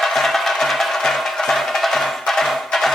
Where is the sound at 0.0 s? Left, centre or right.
Centre.